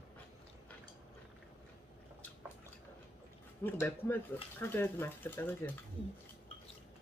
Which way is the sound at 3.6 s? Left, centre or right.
Centre.